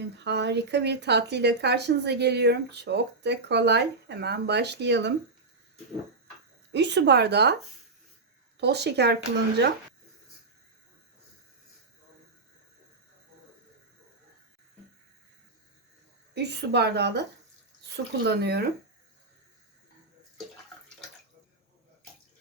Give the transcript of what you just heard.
Harika bir tatlıyla karşınıza geliyorum. Çok da kolay. Hemen başlayalım. 3 su bardağı toz şeker kullanacağım. 3 su bardağı da su kullanıyorum.